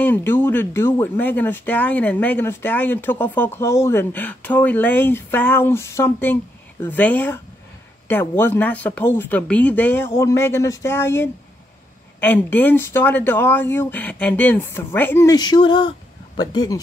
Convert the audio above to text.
Do to do with Megan Thee Stallion, and Megan Thee Stallion took off her clothes, and Tory Lanez found something there that was not supposed to be there on Megan Thee Stallion, and then started to argue, and then threatened to shoot her, but didn't.